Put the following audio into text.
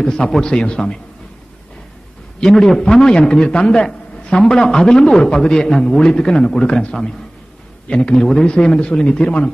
Support செய்யும் சுவாமி. என்னுடைய பணம், எனக்கு நீர் தந்த சம்பளம், அதிலிருந்து ஒரு பகுதியை நான் ஊழியத்துக்கு நான் கொடுக்கிறேன் சுவாமி. எனக்கு நீர் உதவி செய்யும் என்று சொல்லி நீ தீர்மானம்.